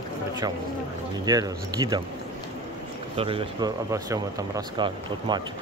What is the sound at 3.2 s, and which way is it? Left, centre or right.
Speech, centre.